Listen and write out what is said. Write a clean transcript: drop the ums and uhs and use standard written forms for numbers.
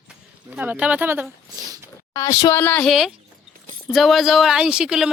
थांबा थांबा थांबा थांबा. हा श्वान आहे, जवळजवळ 80 किलोमीटर.